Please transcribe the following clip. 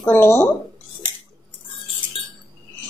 Kuning.